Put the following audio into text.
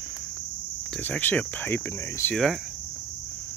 There's actually a pipe in there. You see that?